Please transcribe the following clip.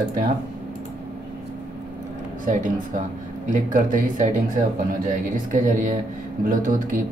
सकते हैं आप सेटिंग्स का। क्लिक करते ही सेटिंग्स से ओपन हो जाएगी, जिसके ज़रिए ब्लूटूथ की।